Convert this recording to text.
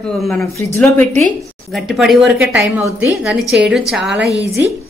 మనం ఫ్రిడ్జ్లో పెట్టి గట్టిపడే వరకే టైం అవుద్ది, కానీ చేయడం చాలా ఈజీ.